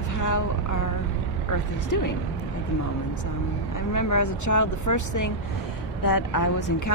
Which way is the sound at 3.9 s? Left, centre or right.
Left.